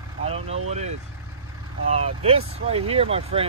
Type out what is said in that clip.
I don't know what is. This right here, my friend.